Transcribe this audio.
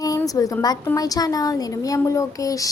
Friends, welcome back to my channel. నేను మీ అమ్ము లోకేష్.